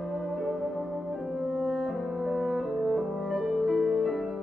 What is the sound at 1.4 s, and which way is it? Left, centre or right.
French horn, centre.